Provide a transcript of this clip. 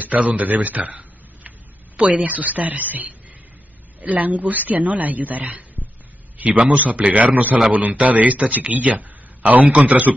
Está donde debe estar. Puede asustarse. La angustia no la ayudará. Y vamos a plegarnos a la voluntad de esta chiquilla, aún contra su